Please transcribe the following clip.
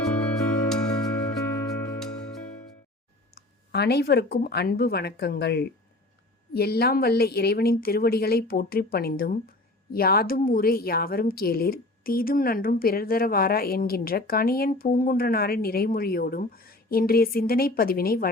அனைவருக்கும் அன்பு வணக்கங்கள். எல்லாம் வல்ல இறைவனின் திருவடிகளை போற்றி பணிந்தும், யாதும் ஊரே யாவரும் கேளிர், தீதும் நன்றும் பிறர்தர வாரா என்கின்ற கணியன் பூங்குன்றனாரின் நிறைமொழியோடும் இன்றைய சிந்தனை பதிவினை.